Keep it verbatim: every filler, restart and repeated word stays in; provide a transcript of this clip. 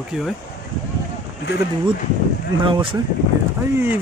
কি হয়, এতিয়া বহুত নাও আছে। এই।